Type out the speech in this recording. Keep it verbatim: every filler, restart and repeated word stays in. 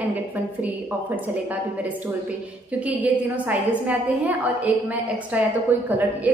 And get one free offer चलेगा अभी मेरे स्टोर पे, क्योंकि ये तीनों साइजेस में आते हैं और एक मैं एक्स्ट्रा या तो कोई कलर।